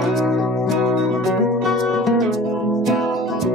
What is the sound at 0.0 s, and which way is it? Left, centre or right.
Music, centre.